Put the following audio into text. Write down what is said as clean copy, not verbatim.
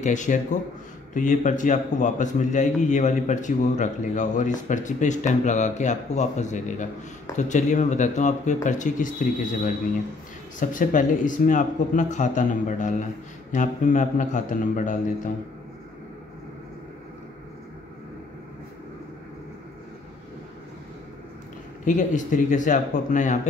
Cashier को, तो ये पर्ची आपको वापस मिल जाएगी। ये वाली पर्ची वो रख लेगा और इस पर्ची पे स्टैंप लगा के आपको वापस दे देगा। तो चलिए मैं बताता हूँ आपको ये पर्ची किस तरीके से भरनी है। सबसे पहले इसमें आपको अपना खाता नंबर डालना है। यहाँ पे मैं अपना खाता नंबर डाल देता हूँ। ठीक है, इस तरीके से आपको अपना यहाँ पे।